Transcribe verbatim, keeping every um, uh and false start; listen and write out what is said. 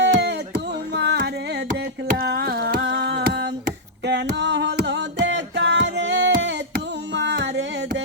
তোমারে দেখলাম, কেন হলো দেখা রে তোমারে।